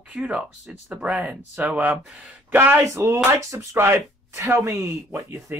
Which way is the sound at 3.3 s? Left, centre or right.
Right.